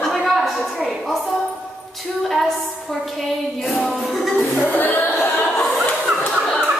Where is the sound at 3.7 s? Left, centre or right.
Centre.